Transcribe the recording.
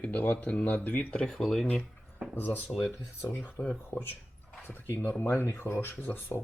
І давати на 2-3 хвилини засолитися. Це вже хто як хоче. Це такий нормальний, хороший засол.